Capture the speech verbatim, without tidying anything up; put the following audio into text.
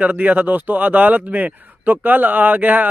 कर दिया था दोस्तों अदालत में। तो कल आ गया है।